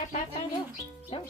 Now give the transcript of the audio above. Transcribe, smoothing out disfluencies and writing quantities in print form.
ไปไปเร็วเร็ว.